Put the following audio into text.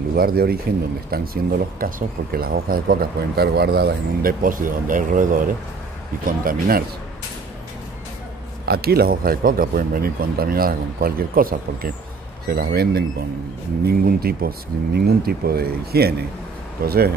Lugar de origen donde están siendo los casos, porque las hojas de coca pueden estar guardadas en un depósito donde hay roedores y contaminarse. Aquí las hojas de coca pueden venir contaminadas con cualquier cosa porque se las venden con ningún tipo de higiene. Entonces,